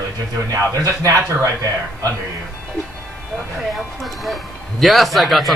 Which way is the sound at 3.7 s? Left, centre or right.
Centre.